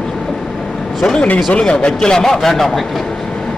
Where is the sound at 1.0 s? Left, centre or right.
Left.